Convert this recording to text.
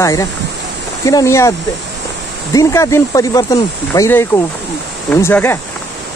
होइन, किनभने यहाँ दिनका दिन परिवर्तन भइरहेको हुन्छ क्या।